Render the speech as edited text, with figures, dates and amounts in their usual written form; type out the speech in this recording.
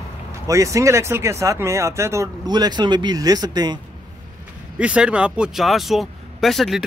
और ये single axle के साथ में आप चाहे तो डुअल एक्सल में भी ले सकते हैं। इस साइड में आपको 465 लीटर।